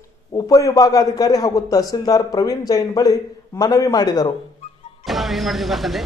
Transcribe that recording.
ಉಪವಿಭಾಗಾಧಿಕಾರಿ ಹಾಗೂ ತಹಸೀಲ್ದಾರ್ ಪ್ರವೀಣ್ ಜೈನ್ ಬಳಿ ಮನವಿ ಮಾಡಿದರು. ನಾವು ಏನು ಮಾಡಿದ್ವಿ ಗೊತ್ತಂದ್ರೆ.